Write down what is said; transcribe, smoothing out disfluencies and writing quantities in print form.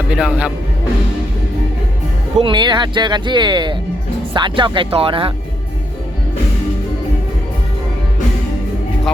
พี่น้องครับ พรุ่งนี้นะฮะเจอกันที่ ศาลเจ้าไก่ต่อนะฮะ